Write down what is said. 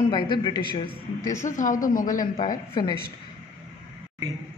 By the Britishers. This is how the Mughal Empire finished.